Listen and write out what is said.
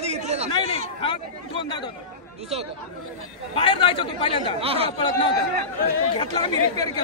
नाही नाही, हा दोनदा होता. बाहेर जायचा तो पहिल्यांदा, पळत नव्हता. तो घेतला आम्ही, रिपेअर केला.